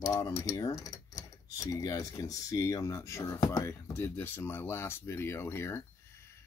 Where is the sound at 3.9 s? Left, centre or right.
Left.